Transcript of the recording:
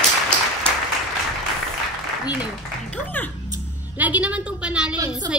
Winner. Ikaw na. Lagi naman tong panalo eh.